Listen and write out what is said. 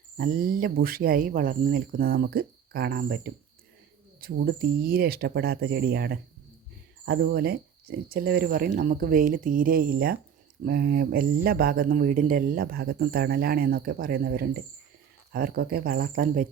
നല്ല ബുഷിയായി വളർന്നു നിൽക്കുന്നത് നമുക്ക് കാണാൻ പറ്റും. ചൂട് തീരെ ഇഷ്ടപ്പെടാത്ത ചെടിയാണ്. അതുപോലെ ചിലവർ പറയും നമുക്ക് വെയിൽ തീരെയില്ല, എല്ലാ ഭാഗത്തും വീടിന്റെ എല്ലാ ഭാഗത്തും തണലാണ് എന്നൊക്കെ പറയുന്നവരുണ്ട്. അവർക്കൊക്കെ വളർത്താൻ പറ്റിയ.